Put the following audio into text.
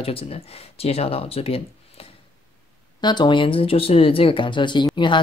就只能介绍到这边。那总而言之，就是这个感测器，因为它。